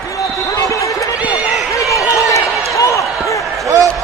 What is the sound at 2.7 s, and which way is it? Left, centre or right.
Basketball bounce, left.